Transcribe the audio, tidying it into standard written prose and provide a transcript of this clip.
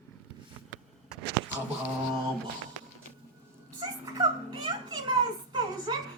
Wszystko Beauty Masterze.